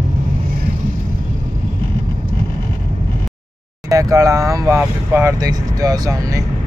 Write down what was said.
काला आम वहाँ पे पहाड़ देख सकते हो आप सामने।